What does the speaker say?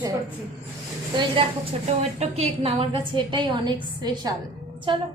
তো এই দেখো ছোট্ট মোট্ট কেক না, আমার কাছে এটাই অনেক স্পেশাল। চলো।